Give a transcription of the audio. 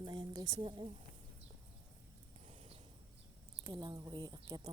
Ayan guys nga eh. Kailangan ko iakyat.